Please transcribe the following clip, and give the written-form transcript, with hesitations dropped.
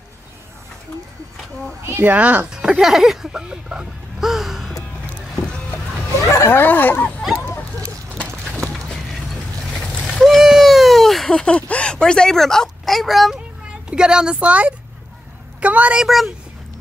Yeah. Okay. All right. Woo! Where's Abram? Oh, Abram. You got down the slide? Come on, Abram.